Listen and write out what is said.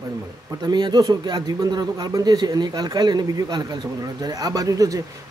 મળે. પણ તમે અહીંયા જોશો કે આ દ્વિબંધ ધરાવતો કાર્બન જે છે એને એક આલ્કાઇલ અને બીજું એક આલ્કાઇલ સમૂહ જોડાય. જ્યારે આ બાજુ જે છે.